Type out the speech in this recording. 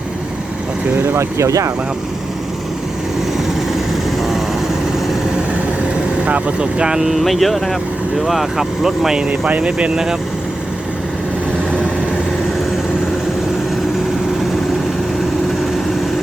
ก็คือเรียกว่าเกี่ยวยากนะครับ ถ้าประสบการณ์ไม่เยอะนะครับ หรือว่าขับรถใหม่นี่ไปไม่เป็นนะครับ